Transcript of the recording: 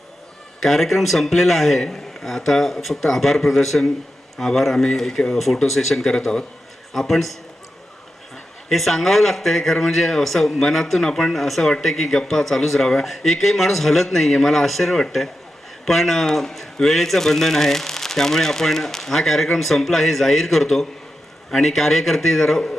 कार्यक्रम संपलेला आहे. आता फक्त आभार प्रदर्शन, आभार, आम्ही एक फोटो सेशन करत आहोत. आपण हे सांगावं लागतंय खरं म्हणजे, असं मनातून आपण असं वाटतंय की गप्पा चालूच राहाव्या. एकही माणूस हलत नाही आहे, मला आश्चर्य वाटतंय, पण वेळेचं बंधन आहे, त्यामुळे आपण हा कार्यक्रम संपला हे जाहीर करतो आणि कार्यकर्ते जरा.